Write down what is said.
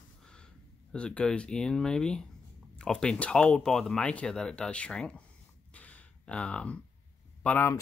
As it goes in, maybe. I've been told by the maker that it does shrink. But